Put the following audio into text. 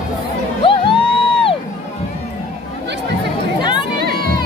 Uhul! Ciao!